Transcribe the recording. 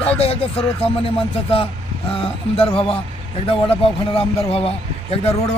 जाऊ द्या, एकदा सर्वसामान्य माणसाचा आमदार व्हावा, एकदा वडापाव खाणारा आमदार व्हावा, एकदा रोड.